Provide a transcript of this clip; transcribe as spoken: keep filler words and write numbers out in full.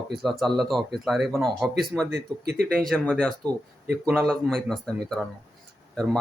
ऑफिसला चालला तो ऑफिसला. अरे पण ऑफिसमध्ये तो किती टेन्शनमध्ये असतो हे कुणालाच माहीत नसतं मित्रांनो. तर.